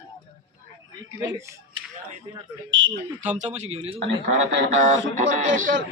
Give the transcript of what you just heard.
थमचा मशी घेऊन येतो. आणि परत एकदा दिनेश.